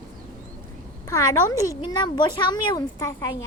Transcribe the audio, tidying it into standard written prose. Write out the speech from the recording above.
Pardon, ilk günden boşanmayalım istersen ya.